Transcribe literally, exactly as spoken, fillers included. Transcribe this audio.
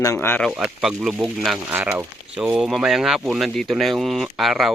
Ng araw at paglubog ng araw. So mamayang hapon nandito na yung araw.